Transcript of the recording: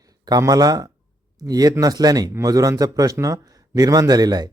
कामाला येत नसल्याने मजुरांचा प्रश्न निर्माण झालेला आहे.